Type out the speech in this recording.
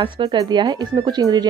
Transfer कर दिया है। इसमें कुछ इंग्रेडिएंट।